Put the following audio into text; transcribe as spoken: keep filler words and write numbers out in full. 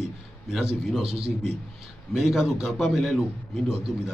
Mi na se vi nɔ so si gbe. Mɛ yi ka do gankpa mɛ lɛ lo mi dɔ do mi da.